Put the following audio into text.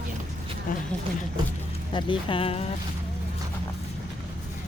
สวัสดีครับ